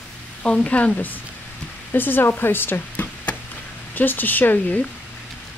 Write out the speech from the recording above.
On canvas. This is our poster. Just to show you.